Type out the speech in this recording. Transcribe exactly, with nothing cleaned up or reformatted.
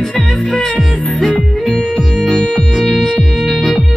Nefesim.